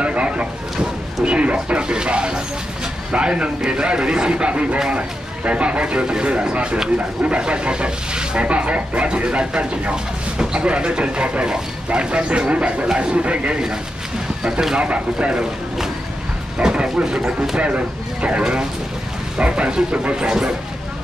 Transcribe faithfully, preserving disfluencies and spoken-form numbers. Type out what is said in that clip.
来搞我创，有水无？正白肉的来，来两片就爱卖你四百几块啊来，五百块招一个来，三片你来，五百块土豆，五百块多一个来等钱哦。啊，过来要煎土豆无？来三片五百块，来四片给你来。反正老板不在了，老板为什么不在了？走了啊。老板是怎么走的？